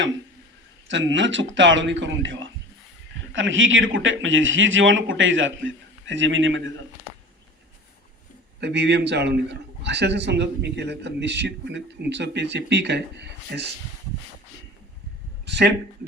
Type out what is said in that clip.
तर न चुकता आळवणी करून ठेवा, कारण ही कीड कुठे म्हणजे ही जीवाणू कुठेही जात नाहीत, त्या जमिनीमध्ये जातात. तर BVMचं आळवणी करा. असं जर समजा तुम्ही केलं तर निश्चितपणे तुमचं जे पीक आहे हे सेल्फ.